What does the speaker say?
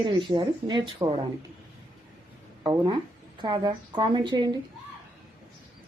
విషయాలు నేర్చుకోవడానికి. అవునా కాదా? కామెంట్ చేయండి.